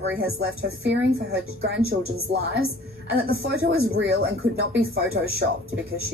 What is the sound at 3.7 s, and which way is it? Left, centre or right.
A woman's voice, right.